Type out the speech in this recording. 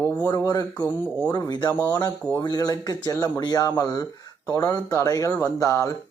ஒவ்வொருவருக்கும் ஒரு விதமான கோவில்களுக்கு செல்ல முடியாமல் தொடர் தடைகள் வந்தால்.